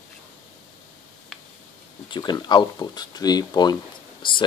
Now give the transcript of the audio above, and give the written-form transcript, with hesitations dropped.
That you can output 3.7.